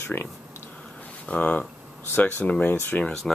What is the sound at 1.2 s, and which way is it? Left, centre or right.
Speech, left.